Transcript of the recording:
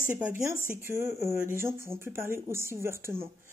C'est pas bien, c'est que les gens pourront plus parler aussi ouvertement.